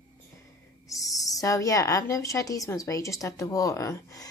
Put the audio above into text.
So yeah, I've never tried these ones where you just add the water.